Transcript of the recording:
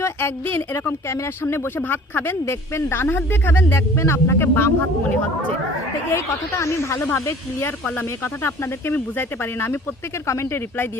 একদিন এরকম ক্যামেরার সামনে বসে ভাত খাবেন, দেখবেন ডান হাত দিয়ে খাবেন, দেখবেন আপনাকে বাম হাত মনে হচ্ছে। তো এই কথাটা আমি ভালোভাবে ক্লিয়ার করলাম। এই কথাটা আপনাদেরকে আমি বুঝাইতে পারি না, আমি প্রত্যেকের কমেন্টে রিপ্লাই দিয়ে।